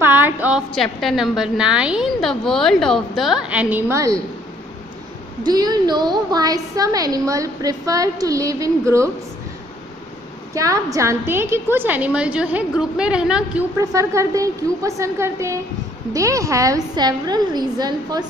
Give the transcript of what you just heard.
Part of chapter number 9, the world of the animal. Do you know why some animal prefer to live in groups? क्या आप जानते हैं कि कुछ animal जो है ग्रुप में रहना क्यों प्रेफर करते हैं, क्यों पसंद करते हैं? They have several reason for